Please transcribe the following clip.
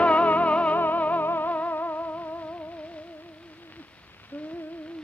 (no speech)